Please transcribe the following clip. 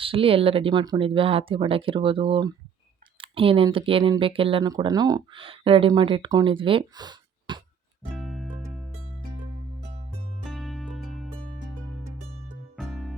ಅಷ್ಟರಲ್ಲಿ ಎಲ್ಲ ರೆಡಿ ಮಾಡ್ಕೊಂಡಿದ್ವಿ. ಆರತಿ ಮಾಡೋಕ್ಕಿರ್ಬೋದು, ಏನೇಂತಕ್ಕೆ ಏನೇನು ಬೇಕೆಲ್ಲನೂ ಕೂಡ ರೆಡಿ ಮಾಡಿ ಇಟ್ಕೊಂಡಿದ್ವಿ.